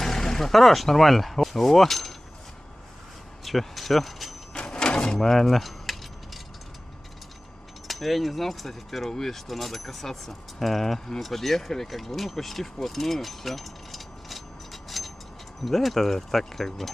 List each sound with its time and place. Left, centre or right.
0.0 s speech: centre
3.4 s speech: centre
4.6 s a sound: left
5.2 s keys jangling: centre
7.9 s speech: centre
12.8 s keys jangling: centre
15.6 s speech: centre